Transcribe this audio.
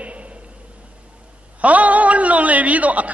ဟောလွန်လေပြီးသောအခ